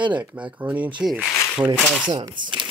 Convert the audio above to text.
Macaroni and cheese, 25 cents.